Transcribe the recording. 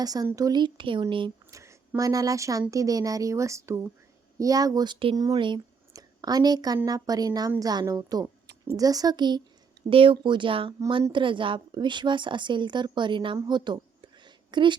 संतुलित ठेवणे, मनाला शांती देणारी वस्तू या गोष्टींमुळे अनेकांना परिणाम जाणवतो. जसं की देवपूजा, मंत्रजाप, विश्वास असेल तर परिणाम होतो.